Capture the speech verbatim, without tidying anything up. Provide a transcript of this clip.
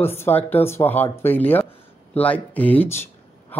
Risk factors for heart failure like age,